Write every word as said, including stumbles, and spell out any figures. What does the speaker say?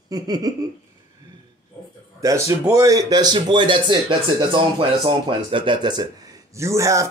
That's your boy. That's your boy. That's it. That's it. That's all I'm playing. That's all I'm playing. That, that, that's it. You have